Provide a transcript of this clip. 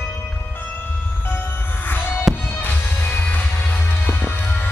(no speech)